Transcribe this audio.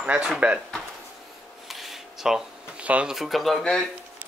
Not too bad. So, as long as the food comes out good.